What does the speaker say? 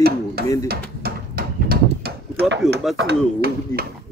Muhurumende kuti wapiwe rubatsiro irworwo kudii?